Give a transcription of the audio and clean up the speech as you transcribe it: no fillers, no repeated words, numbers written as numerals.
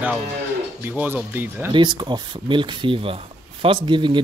Down because of this. Risk of milk fever. First giving it.